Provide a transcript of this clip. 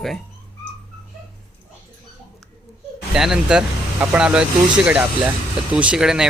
त्यानंतर आपण आलो आहे तुळशीकडे आपल्या. तर तुळशीकडे.